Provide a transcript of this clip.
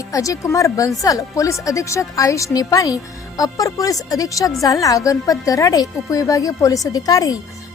Ajay Kumar Bansal, police अधीक्षक Ayush Nepani, upper police अधीक्षक जालना गणपत दराडे, उपविभागीय पोलीस अधिकारी.